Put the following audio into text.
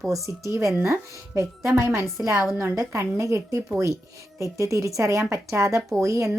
Positive എന്ന് വ്യക്തമായി മനസ്സിലാവുന്നുണ്ട്. കണ്ണ് കെട്ടിപ്പോയി, തെറ്റ് തിരിച്ചറിയാൻ പറ്റാതെ പോയി എന്ന്.